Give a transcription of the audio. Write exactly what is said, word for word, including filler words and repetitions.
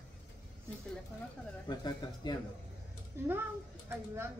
Mi teléfono está Pues está trasteando. No, ayudando.